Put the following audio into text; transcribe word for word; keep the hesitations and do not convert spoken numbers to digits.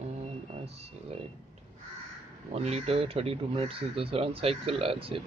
And I select one liter, thirty-two minutes is the run cycle. I'll say.